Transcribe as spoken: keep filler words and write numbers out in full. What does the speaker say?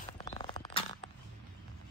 (no speech)